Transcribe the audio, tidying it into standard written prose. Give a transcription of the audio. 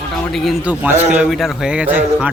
মোটামুটি কিন্তু 5 কিলোমিটার হয়ে গেছে।